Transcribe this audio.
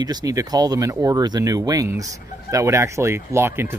You just need to call them and order the new wings that would actually lock into